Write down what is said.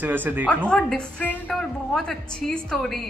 वैसे देख लूं। और बहुत डिफरेंट और बहुत अच्छी स्टोरी।